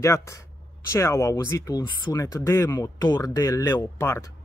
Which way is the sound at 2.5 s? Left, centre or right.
Left.